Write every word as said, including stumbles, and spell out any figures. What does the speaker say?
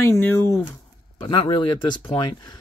New, but not really at this point.